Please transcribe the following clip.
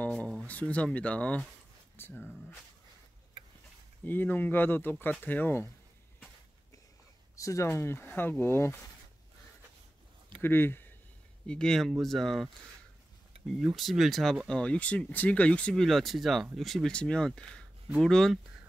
순서입니다. 자, 이 농가도 똑같아요. 수정하고, 그리고 이게 한번 보자. 60일 60, 지금까지 60일라 치자. 60일 치면 물은